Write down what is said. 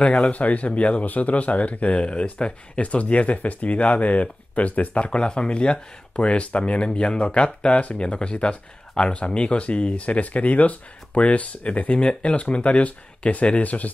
Regalos habéis enviado vosotros? A ver que estos días de festividad, pues de estar con la familia, pues también enviando cartas, enviando cositas a los amigos y seres queridos, pues decidme en los comentarios qué series os